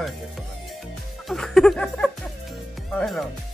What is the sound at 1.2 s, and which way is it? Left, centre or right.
Music, centre.